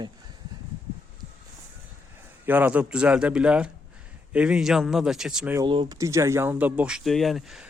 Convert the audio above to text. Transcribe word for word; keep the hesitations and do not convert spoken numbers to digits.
Yaradıb düzəldə bilər. Evin yanına da keçmək olub, digər yanında boşdur. Yəni.